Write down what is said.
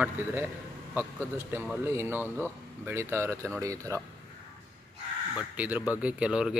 ಮಾಡ್ತಿದ್ರೆ ಪಕ್ಕದ ಸ್ಟೆಮ್ಮಲ್ಲಿ ಇನ್ನೊಂದು ಬೆಳೀತಾ ಇರುತ್ತೆ ನೋಡಿ ಈ ಥರ. ಬಟ್ ಇದ್ರ ಬಗ್ಗೆ ಕೆಲವ್ರಿಗೆ.